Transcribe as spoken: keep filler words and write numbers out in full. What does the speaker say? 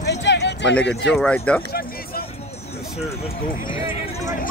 My nigga Joe right there. Yes, sir. Let's go, man.